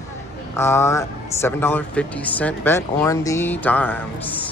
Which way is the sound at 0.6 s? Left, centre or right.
Centre.